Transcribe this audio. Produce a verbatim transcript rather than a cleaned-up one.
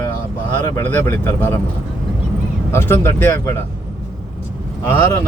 ಆಹಾರ ಬೆಳೆದೇ ಬೆಳೀತಾರೆ ಬಾರಮ್ಮ. ಅಷ್ಟೊಂದು ಅಡ್ಡಿ ಆಗಬೇಡ ಆಹಾರ.